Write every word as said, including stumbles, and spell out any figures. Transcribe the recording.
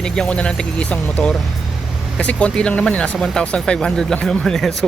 Binigyan ko na ng tig-isang motor. Kasi konti lang naman eh, nasa one thousand five hundred lang naman eh. So